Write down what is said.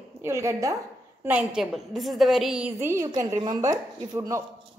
You will get the ninth table. This is the very easy, you can remember if you know.